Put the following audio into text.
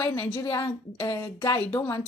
Nigerian guy don't want.